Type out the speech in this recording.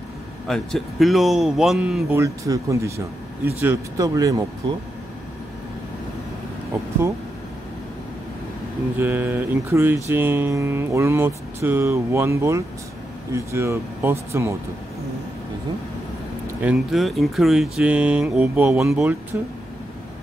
아니, below 1 volt condition is PWM off, off. 이제 increasing almost 1 volt is boost mode. 그래서 and increasing over 1 volt.